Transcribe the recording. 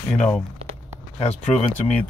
has proven to me.